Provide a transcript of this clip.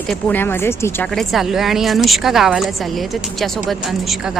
ते पुण्यामध्येच तिच्याकडे चाललो आहे आणि अनुष्का गावाला चालली आहे, तर तिच्यासोबत अनुष्का.